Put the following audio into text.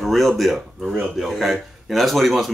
The real deal. The real deal, okay? And that's what he wants.